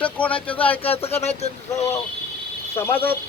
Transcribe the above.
कोण आहे त्याचं ऐकायचं का नाही? त्यांचं समाजात.